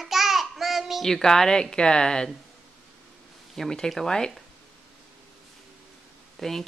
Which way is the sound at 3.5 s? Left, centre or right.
Centre.